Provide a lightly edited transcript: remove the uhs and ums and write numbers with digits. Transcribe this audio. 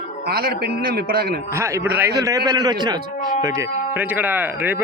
Already పిండినాం ఇప్పటిదాకా. ఇప్పుడు రైతులు రేపు ఎల్లుండి వచ్చిన. ఓకే ఫ్రెండ్స్, ఇక్కడ రేపు.